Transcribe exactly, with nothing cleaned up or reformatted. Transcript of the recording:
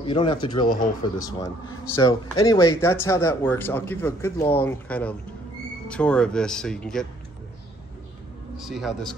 You don't have to drill a hole for this one. So anyway, that's how that works. I'll give you a good long kind of tour of this so you can get see how this